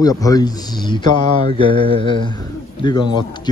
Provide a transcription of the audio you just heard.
入去而家嘅呢個我叫。